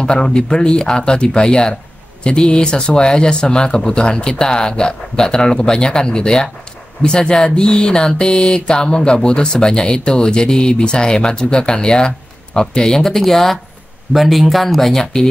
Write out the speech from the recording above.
Perlu dibeli atau dibayar. Jadi sesuai aja sama kebutuhan kita, nggak terlalu kebanyakan gitu ya. Bisa jadi nanti kamu nggak butuh sebanyak itu, jadi bisa hemat juga kan ya. Oke, yang ketiga, bandingkan banyak.